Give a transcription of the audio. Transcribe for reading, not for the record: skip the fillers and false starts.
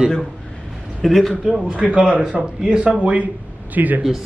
देखो ये देख सकते हो उसके कलर है सब, ये सब वही चीज है।